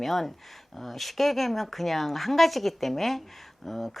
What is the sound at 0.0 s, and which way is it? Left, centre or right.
Speech, centre.